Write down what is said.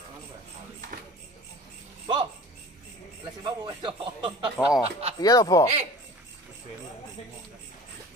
Bo. Lah sing mau wedok. Heeh. Piye to, Bo? Eh.